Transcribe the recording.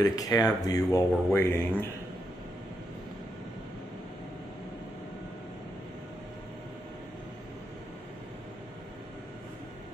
Get a cab view while we're waiting.